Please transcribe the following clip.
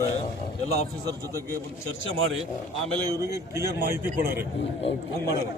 ಎಲ್ಲ ಆಫೀಸರ್ ಜೊತೆಗೆ ಒಂದು ಚರ್ಚೆ ಮಾಡಿ, ಆಮೇಲೆ ಇವರಿಗೆ ಕ್ಲಿಯರ್ ಮಾಹಿತಿ ಕೊಡೋರಿ. ಹಂಗೆ ಮಾಡೋರಿ.